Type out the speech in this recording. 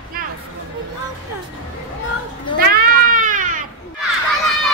না। দাঁত।